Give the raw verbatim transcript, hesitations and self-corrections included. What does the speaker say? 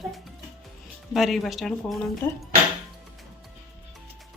ಬರ್ರಿ, ಬಸ್ ಸ್ಟ್ಯಾಂಡ್ಗೆ ಹೋಗೋಣಂತ.